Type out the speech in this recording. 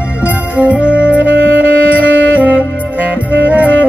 (no speech)